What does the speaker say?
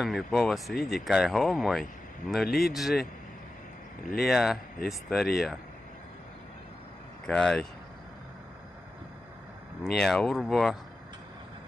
Mi povas vidi, kaj homoj nuliĝi lia historio. Kaj mia urbo.